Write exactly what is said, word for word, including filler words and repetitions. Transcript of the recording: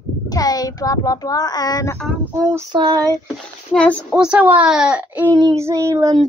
Okay, blah blah blah, and um also there's also a Air New Zealand.